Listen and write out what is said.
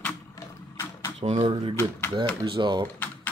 So in order to get that result,